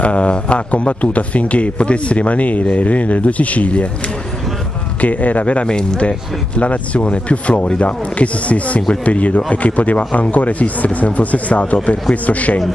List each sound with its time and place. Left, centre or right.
0.0 s speech: left
5.0 s speech: left
5.7 s speech: left
6.0 s speech: left